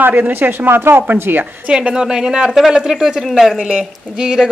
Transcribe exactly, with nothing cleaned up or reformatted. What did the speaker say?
മാറിയതിന് ശേഷം മാത്രം ഓപ്പൺ ചെയ്യുക. ചെയ്യേണ്ടതെന്ന് പറഞ്ഞു കഴിഞ്ഞാൽ നേരത്തെ വെള്ളത്തിലിട്ട് വെച്ചിട്ടുണ്ടായിരുന്നില്ലേ ജീരകം.